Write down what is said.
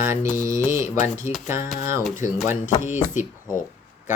นี้วันที่ 9 ถึงวันที่ 16 ก